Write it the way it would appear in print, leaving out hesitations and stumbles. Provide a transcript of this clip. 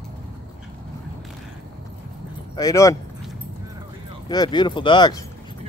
How you doing? Good, beautiful dogs.